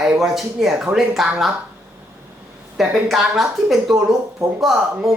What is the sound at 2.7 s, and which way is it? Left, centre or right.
A woman's voice, centre.